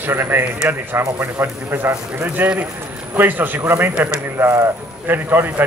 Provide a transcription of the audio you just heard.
Media, diciamo, poi ne fa di più pesanti, più leggeri. Questo sicuramente per il territorio italiano.